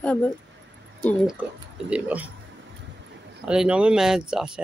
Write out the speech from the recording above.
Vabbè, comunque, vedevo alle 9:30.